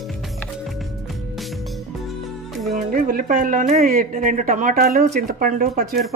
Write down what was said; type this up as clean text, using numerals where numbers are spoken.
ఇదిగోండి, ఉల్లిపాయల్లోనే 2 టమాటాలు, చింతపండు, పచ్చిమిరపకాయలు.